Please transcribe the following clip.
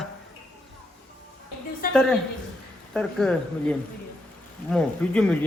तर तर मिलियन मो तुझे मिलियन.